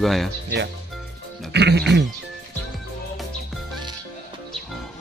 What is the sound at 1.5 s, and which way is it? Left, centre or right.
Speech, right.